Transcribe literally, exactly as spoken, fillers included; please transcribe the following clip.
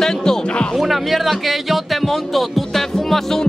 Una mierda que yo te monto, tú te fumas un